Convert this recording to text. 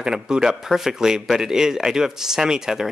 Going to boot up perfectly, but it is, I do have semi-tether.